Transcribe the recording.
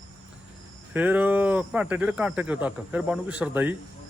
فیر گھنٹے ڈیڑھ گھنٹے کو تک فیر بنو گی شردئی۔